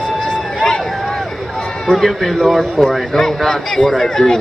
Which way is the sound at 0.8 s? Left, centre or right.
Centre.